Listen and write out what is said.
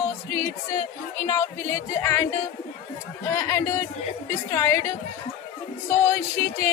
Streets in our village and destroyed. So she changed.